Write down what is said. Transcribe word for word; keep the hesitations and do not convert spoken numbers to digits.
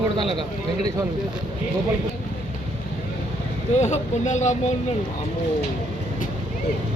కొడతానట వెంకటేశ్వర గోపాల్పూర్ పొన్నాల రామ్మోహన్ ఉన్నాడు. అమ్మో.